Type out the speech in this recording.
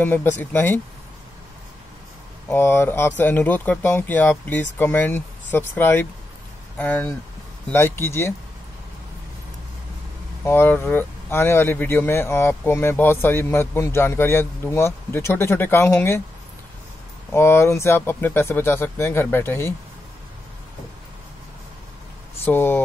में बस इतना ही, और आपसे अनुरोध करता हूं कि आप please comment, subscribe and like कीजिए। और आने वाली वीडियो में आपको मैं बहुत सारी महत्वपूर्ण जानकारियां दूंगा जो छोटे छोटे काम होंगे और उनसे आप अपने पैसे बचा सकते हैं घर बैठे ही। सो।